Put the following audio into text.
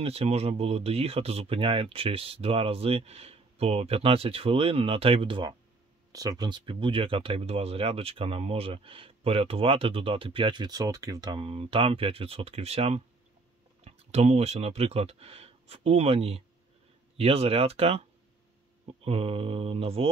Вінниці можна було доїхати, зупиняючись два рази по 15 хвилин на Type 2. Це, в принципі, будь-яка Type 2 зарядочка нам може порятувати, додати 5% там, 5% сям. Тому ось, наприклад, в Умані є зарядка на.